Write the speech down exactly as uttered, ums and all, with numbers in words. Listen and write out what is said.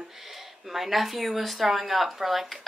My nephew was throwing up for like